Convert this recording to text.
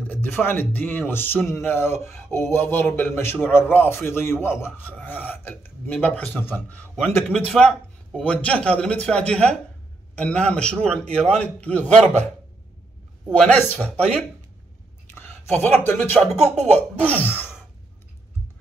الدفاع عن الدين والسنة وضرب المشروع الرافضي من باب حسن الظن، وعندك مدفع ووجهت هذا المدفع جهة أنها مشروع الإيراني تريد ضربه ونسفه، طيب، فضربت المدفع بكل قوة. بوف.